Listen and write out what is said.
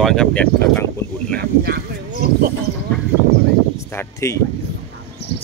อนครับแดดกำลังอุ่นๆนะครับ สถานที่